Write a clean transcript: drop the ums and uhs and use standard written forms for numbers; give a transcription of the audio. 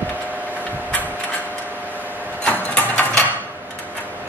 (no speech)